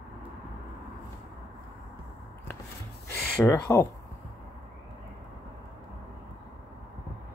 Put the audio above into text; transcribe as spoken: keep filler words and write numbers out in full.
时候。